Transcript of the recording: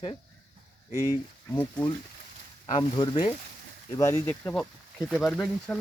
এই মুকুল আম ধরবে, এবারই দেখতে খেতে পারবেন ইনশাল্লাহ।